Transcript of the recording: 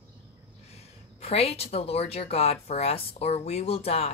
Pray to the Lord your God for us, or we will die.